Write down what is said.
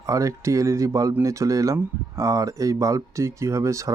আর একটি LED bulb নিয়ে চলে এলাম। আর এই বাল্বটি কীভাবে।